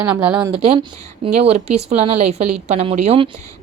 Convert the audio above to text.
நம்மளால் வந்துட்டு இங்கே ஒரு பீஸ்ஃபுல்லான லைஃப்பை லீட் பண்ண முடியும்.